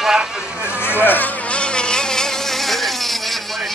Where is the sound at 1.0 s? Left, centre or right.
Left.